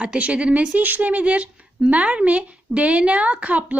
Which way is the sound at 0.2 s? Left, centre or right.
Right.